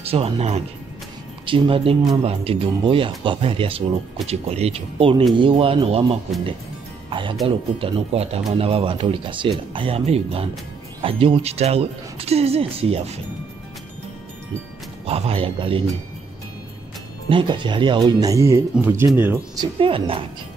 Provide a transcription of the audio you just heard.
So bannange, kimbadde ŋŋamba nti Dumbuya bw'aba yali asobola okukikola ekyo, ono eyeewaana owamakudde ayagala okutta n'okukwata abaana b'abantu buli kaseera, ayambe Uganda, aggyewo kitaawe, tutereeze ensi yaffe bw'aba ayagala ennyo. Naye kati ali awo naye mbu genero, bannange.